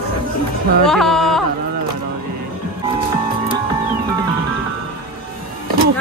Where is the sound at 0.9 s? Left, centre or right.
Centre.